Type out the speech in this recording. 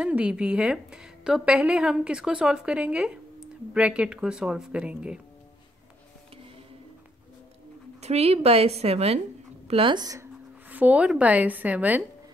दी हुई है। तो पहले हम किसको सॉल्व करेंगे? ब्रैकेट को सॉल्व करेंगे। 3/7 plus 4/7।